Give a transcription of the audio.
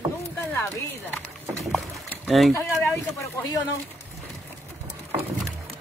Nunca en la vida. Nunca lo había visto, pero cogido no.